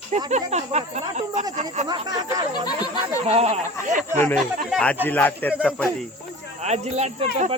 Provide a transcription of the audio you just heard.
लाटून बघत नाही तर मग काय काढावं? नाही नाही, आजी लाटतात चपाती. आजी लाटते.